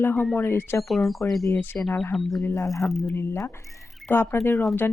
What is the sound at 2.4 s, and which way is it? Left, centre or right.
Speech, left.